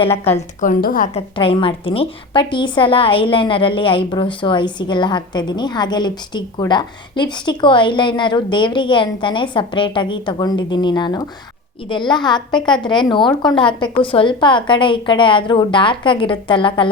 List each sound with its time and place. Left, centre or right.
0.6 s a woman's voice: left
1.4 s a woman's voice: left